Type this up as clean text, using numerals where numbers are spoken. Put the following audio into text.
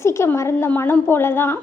ரசிக்க மறந்த மனம் போல தான்.